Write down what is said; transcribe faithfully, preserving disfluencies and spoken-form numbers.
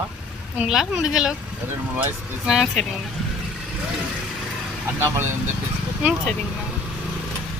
உங்களால் முடிஞ்ச அளவுக்கு. ரெண்டு மூணு வாய்ஸ் பேச. ஆ, சரிங்கண்ணா. அண்ணாமலை வந்து பேச. ம், சரிங்கண்ணா.